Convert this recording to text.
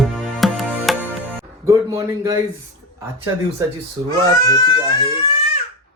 Good morning guys. आजच्या दिवसाची सुरुवात होती आहे.